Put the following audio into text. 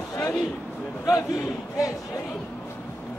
Şerîf! Refîqê Şerîf!